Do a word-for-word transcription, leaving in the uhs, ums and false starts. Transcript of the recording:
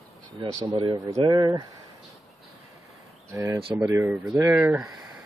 So we got somebody over there and somebody over there.